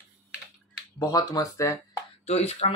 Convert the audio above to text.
बहुत मस्त है। तो इसका।